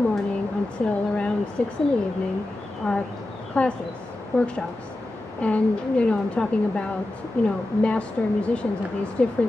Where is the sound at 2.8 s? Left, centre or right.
Centre.